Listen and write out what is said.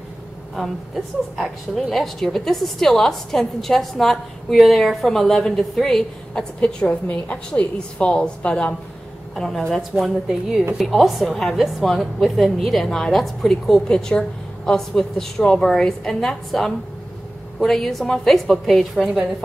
This was actually last year, but this is still us, 10th and Chestnut. We are there from 11 to 3. That's a picture of me, actually East Falls, but I don't know, that's one that they use. We also have this one with Anita and I. That's a pretty cool picture, us with the strawberries, and that's what I use on my Facebook page for anybody that